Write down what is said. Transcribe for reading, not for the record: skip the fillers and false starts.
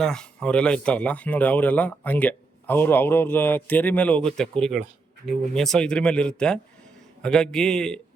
ಅವರೆಲ್ಲ ಇರ್ತಾರಲ್ಲ ನೋಡಿ, ಅವರೆಲ್ಲ ಹಂಗೆ ಅವರು ಅವ್ರವ್ರ ತೇರಿ ಮೇಲೆ ಹೋಗುತ್ತೆ ಕುರಿಗಳು. ನೀವು ಮೇಯ್ಸೋ ಇದ್ರ ಮೇಲೆ ಇರುತ್ತೆ. ಹಾಗಾಗಿ.